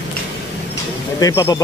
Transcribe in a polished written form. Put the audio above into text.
Ito yung pababa.